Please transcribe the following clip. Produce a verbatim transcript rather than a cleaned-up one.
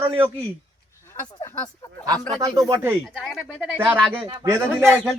করণীয় কি? হাসপাতাল তো বটেই, তার আগে বেঁধে দিলে ওইখান।